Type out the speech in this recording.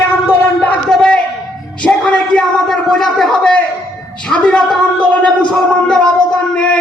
আন্দোলন ডাক দেবে, সেখানে কি আমাদের বোঝাতে হবে স্বাধীনতা আন্দোলনে মুসলমানদের অবদান নেই?